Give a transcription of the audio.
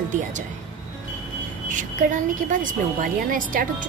दिया जाए। शक्कर डालने के बाद इसमें उबाली आना स्टार्ट हो।